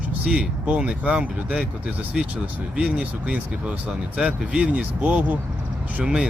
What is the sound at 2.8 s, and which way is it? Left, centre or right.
Speech, centre.